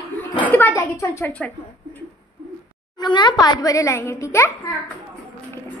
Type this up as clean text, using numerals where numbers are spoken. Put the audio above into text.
उसके बाद जाएंगे। चल चल चल, हम लोग ना 5 बजे लाएंगे, ठीक है? हाँ।